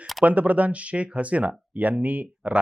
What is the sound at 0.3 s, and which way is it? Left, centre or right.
Speech, right.